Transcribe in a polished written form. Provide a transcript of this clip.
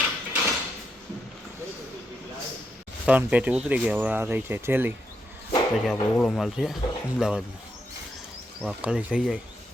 ત્રણ પેટી ઉતરી ગઈ, હવે આ રહી છે છેલ્લી. પછી આપણો ઓલો માલ છે અમદાવાદનો, આ ખાલી થઈ જાય.